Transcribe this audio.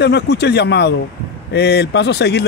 No escucha el llamado, el paso a seguir.